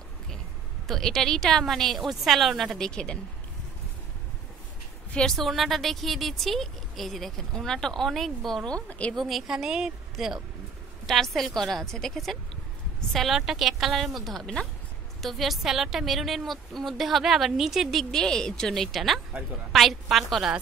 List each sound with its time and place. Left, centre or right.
0.8 s speech: centre
2.9 s a woman's voice: centre
5.1 s speech: centre
8.8 s a woman's voice: centre
9.1 s speech: centre
18.1 s speech: centre